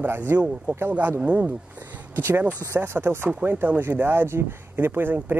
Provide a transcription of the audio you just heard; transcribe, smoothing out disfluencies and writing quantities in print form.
Brasil, em qualquer lugar do mundo, que tiveram sucesso até os 50 anos de idade e depois a empresa